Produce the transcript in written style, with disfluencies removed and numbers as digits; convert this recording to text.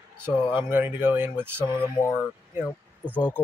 So I'm going to go in with some of the more, vocal.